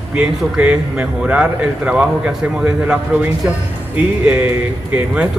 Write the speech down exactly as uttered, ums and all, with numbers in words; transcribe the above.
Pienso que es mejorar el trabajo que hacemos desde las provincias y eh, que nuestro